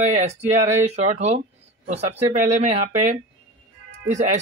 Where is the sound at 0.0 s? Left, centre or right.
Right.